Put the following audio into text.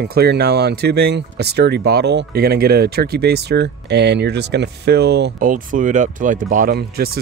Clear nylon tubing, a sturdy bottle. You're gonna get a turkey baster and you're just gonna fill old fluid up to like the bottom just to